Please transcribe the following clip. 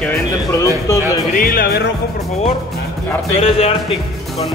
Que venden productos del grill. A ver, Rojo, por favor. Tú eres de Arctic. Con